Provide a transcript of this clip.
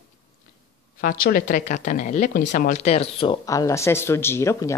Faccio le 3 catenelle, quindi siamo al terzo, al sesto giro, quindi.